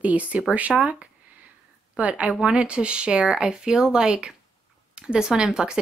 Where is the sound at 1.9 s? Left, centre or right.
Right.